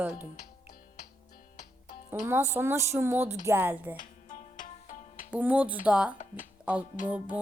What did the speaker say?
Öldüm. Ondan sonra şu mod geldi. Bu mod da bu.